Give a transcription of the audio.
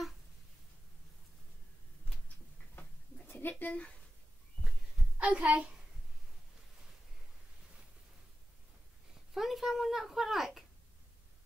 Back to Litland. Okay. Finally found one that I quite like.